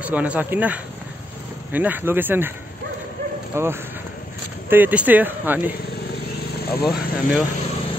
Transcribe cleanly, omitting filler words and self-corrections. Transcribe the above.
गर्न सकिनँ होइन। लोकेसन अब त्यही त्यस्तै हो। अनि अब हाम्रो।